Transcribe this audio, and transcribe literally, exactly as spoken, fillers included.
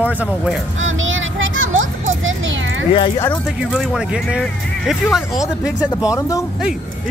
As I'm aware. Oh man, I got multiples in there. Yeah, I don't think you really want to get in there. If you like all the pigs at the bottom though, hey, if